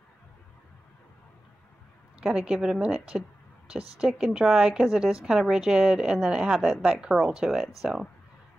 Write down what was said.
Got to give it a minute to stick and dry because it is kind of rigid, and then it had that curl to it. So.